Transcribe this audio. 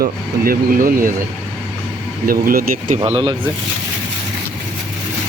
লেবুগুলো নিয়ে যায়। লেবুগুলো দেখতে ভালো লাগছে।